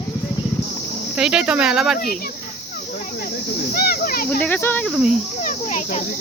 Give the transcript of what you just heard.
তো এইটাই তো ম্যাল, আবার কি ভুলে গেছো নাকি তুমি?